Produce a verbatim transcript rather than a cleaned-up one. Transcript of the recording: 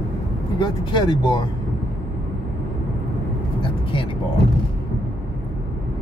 We got the candy bar. We got the candy bar.